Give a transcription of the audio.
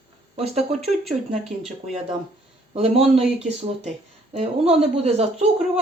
Ось тако чуть-чуть на кінчику я дам лимонної кислоти. Воно не буде зацукрювати.